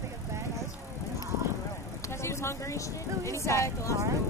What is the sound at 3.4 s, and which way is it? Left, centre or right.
Speech, left.